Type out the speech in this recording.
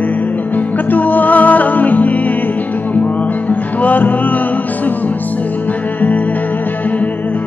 Ka tuar ang hi tuma tuar su se.